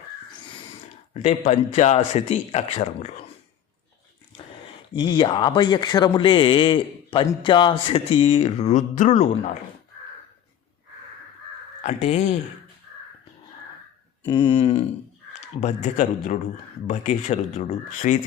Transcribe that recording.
అంటే పంచాశతి అక్షరములు. ఈ 50 అక్షరములే పంచాశతి రుద్రులు ఉన్నారు. అంటే బద్ధక రుద్రుడు, బకేశ రుద్రుడు, శ్వేత.